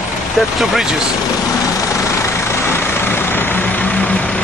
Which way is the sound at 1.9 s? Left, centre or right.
Left.